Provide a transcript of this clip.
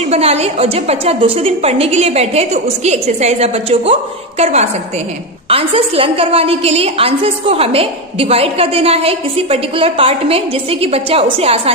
बना ले और जब बच्चा दूसरे दिन पढ़ने के लिए बैठे तो उसकी एक्सरसाइज आप बच्चों को करवा सकते हैं। आंसर्स लर्न करवाने के लिए आंसर्स को हमें डिवाइड कर देना है किसी पर्टिकुलर पार्ट में, जिससे कि बच्चा उसे आसानी।